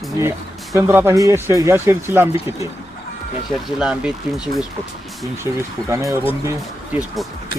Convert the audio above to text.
एकंदर आता ही ह्या शेडची लांबी किती आहे? या शेडची लांबी 320 फूट. 320 फूट आणि रुंदी? 30 फूट.